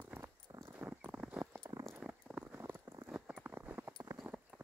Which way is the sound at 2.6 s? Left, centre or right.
Right.